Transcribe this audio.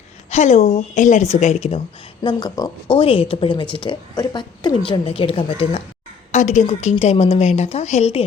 Hello, എല്ലാവരും സുഖമായിരിക്കുന്നു. നമുക്കപ്പോൾ ഒരു ഏത്തപ്പഴം വെച്ചിട്ട് ഒരു 10 മിനിറ്റ് ഉണ്ടാക്കിയെടുക്കാൻ പറ്റുന്ന, അധികം കുക്കിംഗ് ടൈമൊന്നും വേണ്ടാത്ത ഹെൽത്തി.